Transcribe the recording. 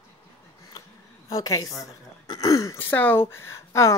Okay, so.